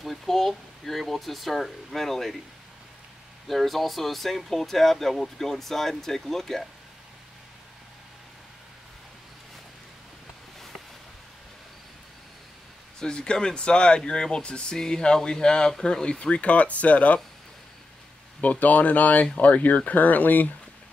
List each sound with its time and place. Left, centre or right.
0.0 s speech: centre
3.4 s speech: centre
13.0 s speech: left
18.4 s speech: left